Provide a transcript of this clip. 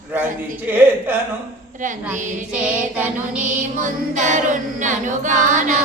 రంది చేతను. రంది చేతను నీ ముందరున్నను గాన.